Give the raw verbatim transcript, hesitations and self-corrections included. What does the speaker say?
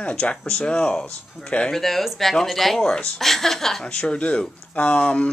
Jack Purcell's. Okay. Remember those back in the day? Of course. I sure do. Um,